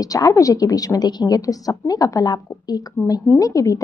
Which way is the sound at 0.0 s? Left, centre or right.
Left.